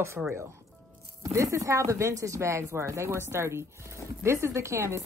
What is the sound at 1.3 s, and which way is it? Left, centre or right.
Speech, right.